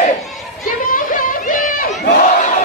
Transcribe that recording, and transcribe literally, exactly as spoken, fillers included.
Democracy!